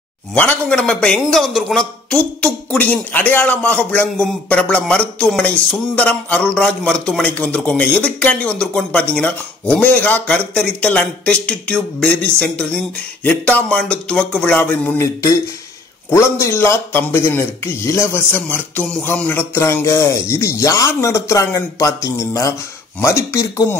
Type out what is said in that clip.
வணக்கங்க. நம்ம இப்ப எங்க வந்திருக்கோம்னா தூத்துக்குடியின் அடையாளமாக விளங்கும் பிரபல மருத்துவமனை சுந்தரம் அருள்ராஜ் மருத்துவமனைக்கு வந்திருக்கோங்க. எதுக்காண்டி வந்திருக்கோம்னு பாத்தீங்கன்னா omega கருத்தரித்தல் and test tube baby சென்டரின் 8ஆம் ஆண்டு துவக்க விழாவை முன்னிட்டு குழந்தை இல்லா தம்பதியினருக்கு இலவச மருத்துவ முகாம் நடத்துறாங்க. இது யார் நடத்துறாங்கன்னு பாத்தீங்கன்னா மதிப்பிற்கும்